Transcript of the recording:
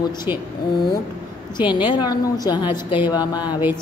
છે ઊંટ, જેને રણનું જહાજ કહેવામાં આવે.